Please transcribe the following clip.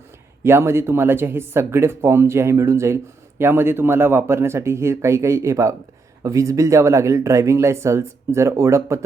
यामध्ये तुम्हाला जे आहे सगळे फॉर्म जे आहे मिळून जाईल. यामध्ये तुम्हाला वापरण्यासाठी हे काही काही हे पहा, वीज बिल द्यावं लागेल, ड्रायव्हिंग लायसन्स, जर ओळखपत्र.